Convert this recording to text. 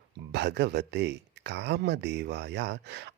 ಭಗವತೆ ಕಾಮದೇವಾಯ.